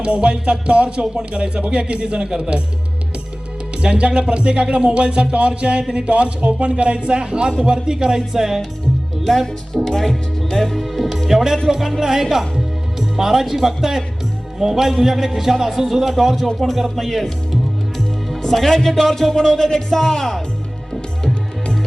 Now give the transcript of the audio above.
मोबाईलचा torch open करायचा. बघूया किती जण करतायत. ज्यांच्याकडे प्रत्येकाकडे मोबाईलचा टॉर्च आहे, त्यांनी टॉर्च ओपन करायचा आहे, हात वरती करायचा आहे. Left, right, left. एवढ्याच लोकांकडे आहे का? महाराजजी बघतायत, मोबाईल तुझ्याकडे खिशात असून सुद्धा टॉर्च ओपन करत नाहीयेस. सगळ्यांचे टॉर्च ओपन होत आहेत एक साथ.